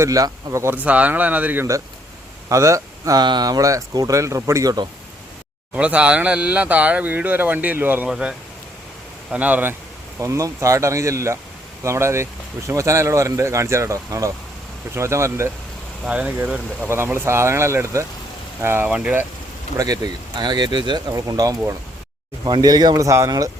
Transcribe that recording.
ഇല്ല. അപ്പോൾ കുറച്ച് സാധനങ്ങൾ അതിനകത്തിരിക്കുന്നുണ്ട്. അത് നമ്മളെ സ്കൂട്ടറിൽ ട്രിപ്പ് അടിക്കും കേട്ടോ. നമ്മളെ സാധനങ്ങളെല്ലാം താഴെ വീട് വരെ വണ്ടി ചെല്ലുമായിരുന്നു. പക്ഷേ എന്നാ പറഞ്ഞേ, ഒന്നും താഴോട്ട് ഇറങ്ങി ചെല്ലില്ല. അപ്പോൾ നമ്മുടെ അത് വിഷ്ണു മച്ചാൻ അതിലൂടെ വരുന്നുണ്ട്, കാണിച്ചു തരാം കേട്ടോ. ആണോ, വിഷ്ണു മച്ചാൻ വരുന്നുണ്ട്, താഴെ നിന്ന് കയറി വരുന്നുണ്ട്. അപ്പോൾ നമ്മൾ സാധനങ്ങളെല്ലാം എടുത്ത് വണ്ടിയുടെ ഇവിടെ കയറ്റി വയ്ക്കും. അങ്ങനെ കയറ്റി വെച്ച് നമ്മൾ കൊണ്ടുപോകാൻ പോവാണ്. വണ്ടിയിലേക്ക് നമ്മൾ സാധനങ്ങൾ.